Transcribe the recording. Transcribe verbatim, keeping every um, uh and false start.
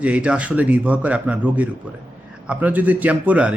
যে এটা আসলে নির্ভর করে আপনার রোগের উপরে। আপনার যদি টেম্পোরারি।